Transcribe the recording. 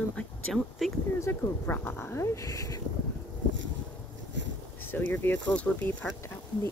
I don't think there's a garage. So your vehicles will be parked out in the